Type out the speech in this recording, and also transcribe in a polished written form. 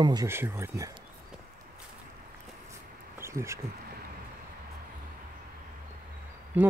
Уже сегодня. Слишком. Ну,